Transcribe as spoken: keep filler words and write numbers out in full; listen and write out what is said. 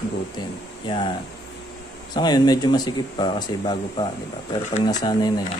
Ikutin. Yan. Sa ngayon, medyo masikip pa kasi bago pa, di ba? Pero pag nasanay na yan,